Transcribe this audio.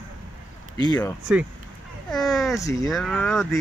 Io? Sì. Sì, oddio.